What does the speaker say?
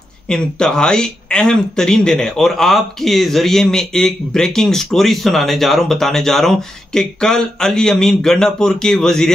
इंतहाई अहम तरीन दिन है और आपके ज़रिए में एक ब्रेकिंग स्टोरी सुनाने जा रहा हूं, बताने जा रहा हूं कि कल अली अमीन गंडापुर के वज़ीर।